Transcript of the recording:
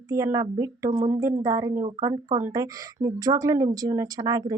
ಬಿಟ್ಟು ಮುಂದಿನ ದಾರಿ ನೀವು ಕಂಡುಕೊಂಡ್ರೆ ನಿಜವಾಗ್ಲೂ ನಿಮ್ಮ ಜೀವನ ಚೆನ್ನಾಗಿರುತ್ತೆ.